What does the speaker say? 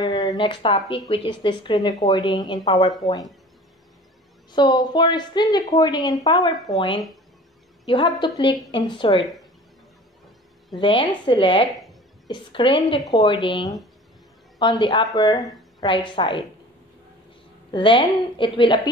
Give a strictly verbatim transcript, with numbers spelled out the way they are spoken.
Next topic, which is the screen recording in PowerPoint. So for screen recording in PowerPoint, you have to click Insert. Then select Screen Recording on the upper right side. Then it will appear.